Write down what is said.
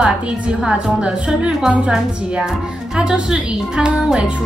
瓦蒂计划中的春日光专辑啊，它就是以潘恩为出。